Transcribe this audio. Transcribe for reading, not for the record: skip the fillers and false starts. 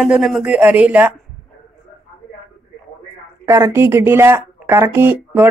എന്തോ നമുക്ക് അറിയില്ല. കറക്കി കിട്ടിയില്ല. കറക്കി.